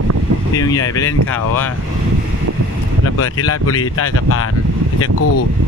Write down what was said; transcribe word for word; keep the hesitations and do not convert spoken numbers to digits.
ที่ลุงใหญ่ไปเล่นข่าวว่า ระเบิดที่ราชบุรีใต้สะพานจะกู้